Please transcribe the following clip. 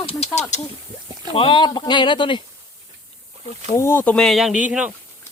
มันซอดกู ป๊อดบักไงแล้วตัวนี้ โอ้ตัวแม่อย่างดีพี่น้อง